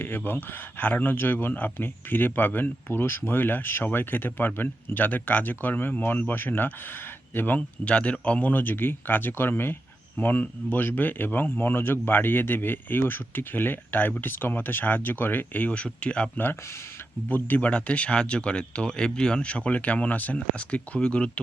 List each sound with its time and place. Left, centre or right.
0.0 s speech: left
7.9 s speech: centre; by 9.7 s left
10.2 s speech: left
17.2 s speech: left
17.7 s speech: left